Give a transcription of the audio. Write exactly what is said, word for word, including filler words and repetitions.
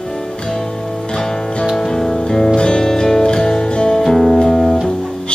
(no speech)